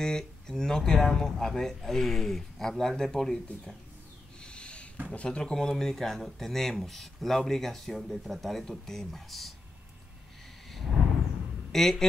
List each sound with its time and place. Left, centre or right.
0.0 s speech: centre
4.4 s a sound: centre
5.1 s speech: centre
5.4 s speech: centre
10.7 s a sound: centre
11.7 s speech: centre